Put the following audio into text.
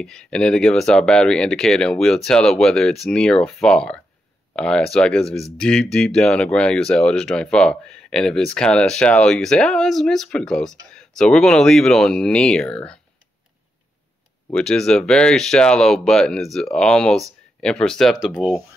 And it'll give us our battery indicator, and we'll tell it whether it's near or far. All right, so I guess if it's deep, deep down the ground, you'll say, oh, this joint far. And if it's kind of shallow, you say, oh, it's pretty close. So we're going to leave it on near, which is a very shallow button. It's almost imperceptible.